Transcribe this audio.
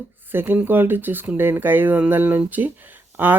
Second quality చూసుకుంటే కనుక 500 నుంచి 6.